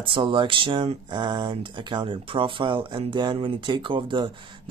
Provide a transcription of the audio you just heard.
Selection and account and profile, and then when you take off the